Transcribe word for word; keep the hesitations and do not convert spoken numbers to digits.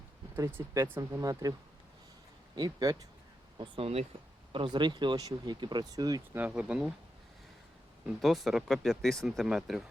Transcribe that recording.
тридцять п'ять сантиметрів і п'ять основних розрихлювачів, які працюють на глибину до сорока п'яти сантиметрів.